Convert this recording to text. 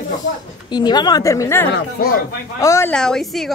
Y ni vamos a terminar. Hola, hoy sigo.